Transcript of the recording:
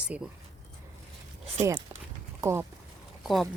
เส้น แซ่บ กรอบ กรอบ